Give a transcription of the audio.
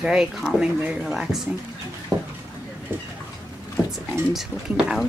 Very calming, very relaxing. Let's end looking out.